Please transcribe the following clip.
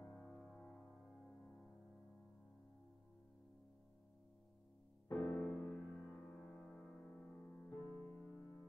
(no speech)